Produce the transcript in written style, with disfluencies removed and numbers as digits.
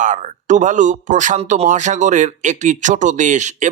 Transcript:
Tuvalu প্রশান্ত মহাসাগরের একটি ছোট দেশ।